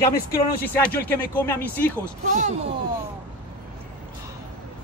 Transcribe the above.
Llames Cronos y sea yo el que me come a mis hijos. ¿Cómo?